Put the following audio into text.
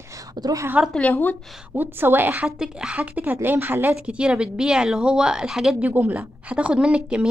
تروحي حارة اليهود وتسوقي حاجتك، هتلاقي محلات كتيرة بتبيع اللي هو الحاجات دي جملة، هتاخد منك كميات.